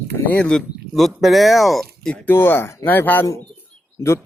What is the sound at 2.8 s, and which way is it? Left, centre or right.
Speech, left.